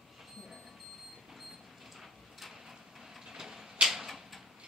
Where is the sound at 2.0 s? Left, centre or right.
Centre.